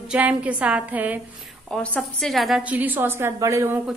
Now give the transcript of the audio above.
Jam के साथ है, और सबसे ज़्यादा चिली सॉस के साथ बड़े लोगों को।